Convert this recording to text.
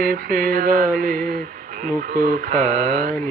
ফেরালে মুখখানি।